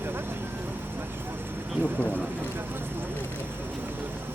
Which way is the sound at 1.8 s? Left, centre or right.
Left.